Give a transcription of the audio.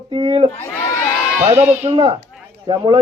बघतील? फायदा बघतील ना. त्यामुळे.